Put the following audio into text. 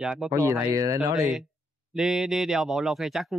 Dạ, có gì thầy lên đó đi. Đi đèo Bảo Lộc thì chắc.